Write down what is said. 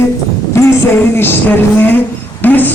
Biz elin işlerini, biz